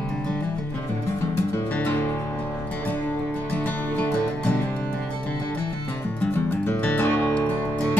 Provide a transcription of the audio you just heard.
(no speech)